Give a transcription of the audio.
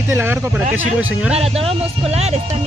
¿Este lagarto para qué sirve, señora? Para dolor musculares también.